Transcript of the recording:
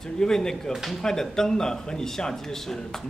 就是因为那个棚拍的灯呢和你相机是重。